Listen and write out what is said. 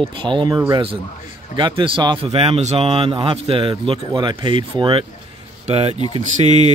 Polymer resin. I got this off of Amazon. I'll have to look at what I paid for it, but you can see